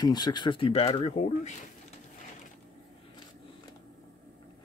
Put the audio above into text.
650 battery holders.